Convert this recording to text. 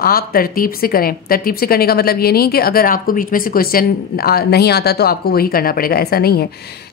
आप तरतीब से करें। तरतीब से करने का मतलब ये नहीं कि अगर आपको बीच में से क्वेश्चन नहीं आता तो आपको वही करना पड़ेगा, ऐसा नहीं है।